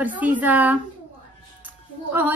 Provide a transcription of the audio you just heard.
Siza. Oh.